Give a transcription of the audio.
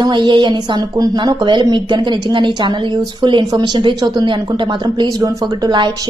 అయ్యాయి అనేసి అనుకుంటున్నాను. ఒకవేళ మీకు కనుక నిజంగా ఈ channel useful information reach అవుతుంది అనుకుంటే మాత్రం please don't forget to like.